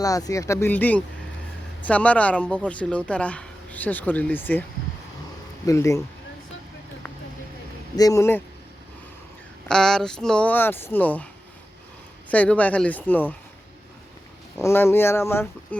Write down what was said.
আছি। একটা বিল্ডিং সামারও আরম্ভ করছিল, তারা শেষ করে লিছে বিল্ডিং যে মনে। আর স্নো আর স্নো, চাইরো বাই খালি স্নো। আমি আর আমার।